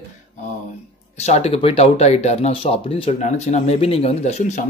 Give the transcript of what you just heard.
ஷாட்டுக்கு போயிட்டு out ஆகிட்டாருன்னா so அப்படின்னு சொல்லிட்டு நினச்சிங்கன்னா மேபி நீங்கள் வந்து தசுன்.